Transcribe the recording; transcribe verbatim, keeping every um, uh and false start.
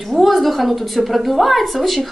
Воздух, оно тут все продувается, очень.